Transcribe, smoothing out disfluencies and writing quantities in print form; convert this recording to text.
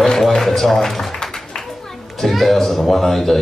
Went away at the time, 2001 AD.